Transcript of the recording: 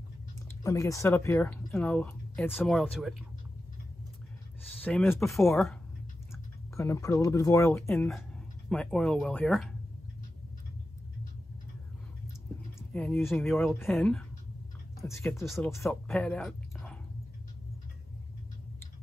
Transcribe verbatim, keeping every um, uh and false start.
Let me get set up here and I'll add some oil to it. Same as before, I'm gonna put a little bit of oil in my oil well here. And using the oil pen, let's get this little felt pad out.